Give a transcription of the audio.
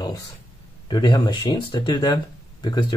Do they have machines that do that? Because the